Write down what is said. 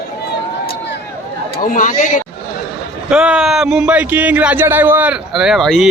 मागे. मुंबई किंग राजा ड्रायव्हर. अरे भाई.